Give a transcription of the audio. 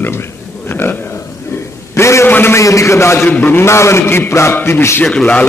में। तेरे मन में यदि कदाचित वृंदावन की प्राप्ति विषयक लाल।